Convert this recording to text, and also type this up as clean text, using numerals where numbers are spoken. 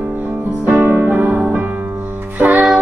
To think about how.